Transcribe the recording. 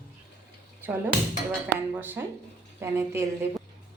চলো এবার প্যান বসাই, প্যানে তেল দেব।